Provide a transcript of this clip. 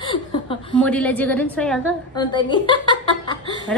मोदीलाई जे गरे पनि सुहाइहाल्छ। अन्त नि।